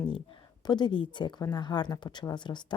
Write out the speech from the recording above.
Подивіться, як вона гарно почала зростати.